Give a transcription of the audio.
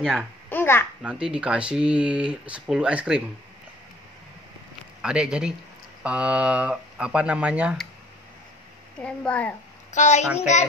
Enggak. Nanti dikasih 10 es krim. Adek jadi apa namanya? Kalau ini enggak.